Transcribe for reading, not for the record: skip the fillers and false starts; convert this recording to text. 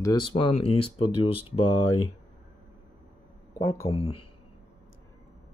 This one is produced by Qualcomm.